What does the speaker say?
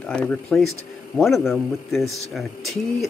I replaced one of them with this T.